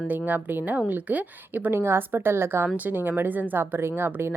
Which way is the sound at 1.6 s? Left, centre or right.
Right.